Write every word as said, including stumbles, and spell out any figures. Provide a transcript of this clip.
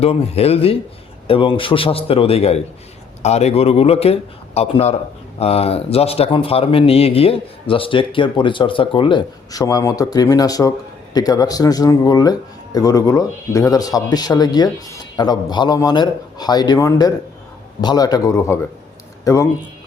একদম হেলদি এবং সুস্বাস্থ্যের অধিকারী। আর এই গরুগুলোকে আপনার জাস্ট এখন ফার্মে নিয়ে গিয়ে just take care পরিচর্যা করলে, সময় মতো কৃমিনাশক, টিকা ভ্যাকসিনেশন করলে এ গরুগুলো দুই হাজার ছাব্বিশ সালে গিয়ে একটা ভালো মানের, হাই ডিমান্ডের ভালো একটা গরু হবে এবং।